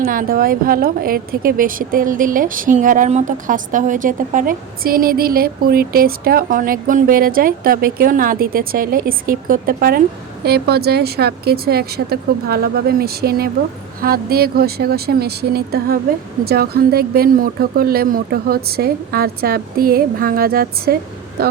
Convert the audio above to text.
না দেওয়াই ভালো, এর থেকে বেশি তেল দিলে সিঙ্গারার মতো খাস্তা হয়ে যেতে পারে। চিনি দিলে পুরির টেস্টটা অনেক গুণ বেড়ে যায়, তবে কেউ না দিতে চাইলে স্কিপ করতে পারেন। এই পর্যায়ে সব কিছু একসাথে খুব ভালোভাবে মিশিয়ে নেব। হাত দিয়ে ঘষে ঘষে মিশিয়ে নিতে হবে। যখন দেখবেন মুঠো করলে মুঠো হচ্ছে আর চাপ দিয়ে ভাঙা যাচ্ছে,